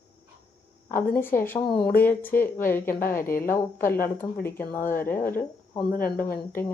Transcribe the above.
അതിന് ശേഷം മൂടി വെച്ച് വേവിക്കേണ്ട കാര്യമില്ല. ഉപ്പ് എല്ലായിടത്തും പിടിക്കുന്നത് വരെ ഒരു 1-2 മിനിറ്റ്.